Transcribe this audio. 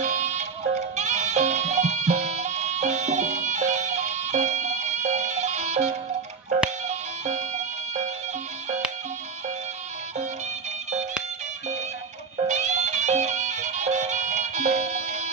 (no speech)